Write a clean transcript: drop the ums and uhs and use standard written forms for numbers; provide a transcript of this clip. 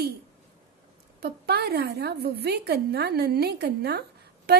पप्पा रारा वव्वे कन्ना नन्ने कन्ना।